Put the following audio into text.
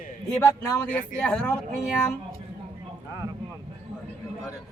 Deepak నామధేయస్య ధర్మపత్నీయాం.